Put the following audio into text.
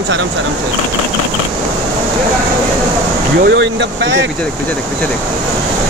आराम से, आराम से। Yo yo in the back. पीछे देख, पीछे देख, पीछे देख।